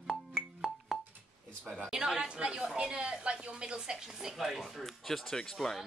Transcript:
It's better. You're not allowed to let your inner, like your middle section sink. Just to explain,